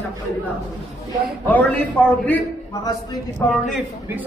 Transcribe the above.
Power lift, power grip, makastoy ti power lift. Ibig.